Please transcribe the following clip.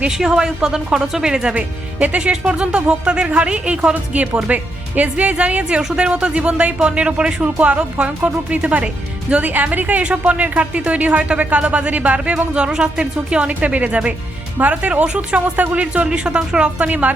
বেশি হওয়ায় উৎপাদন খরচও বেড়ে যাবে। এতে শেষ পর্যন্ত ভোক্তাদের ঘাড়েই এই খরচ গিয়ে পড়বে। এসবিআই জানিয়েছে, ওষুধের মতো জীবনদায়ী পণ্যের ওপরে শুল্ক আরও ভয়ঙ্কর রূপ নিতে পারে। যদি আমেরিকায় এসব পণ্যের ঘাটতি তৈরি হয়, তবে কালোবাজারি বাড়বে এবং জনস্বাস্থ্যের ঝুঁকি অনেকটা বেড়ে যাবে। ভারতের ওষুধ সংস্থাগুলির 40% রপ্তানি।